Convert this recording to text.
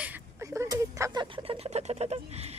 थांब थांब थांब थांब थांब थांब थांब.